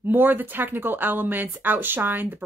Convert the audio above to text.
More the technical elements outshine the